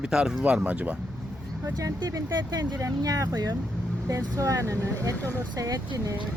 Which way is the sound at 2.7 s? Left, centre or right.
Right.